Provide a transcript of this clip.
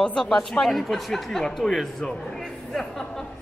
Zobacz, pani podświetliła, tu jest zoo.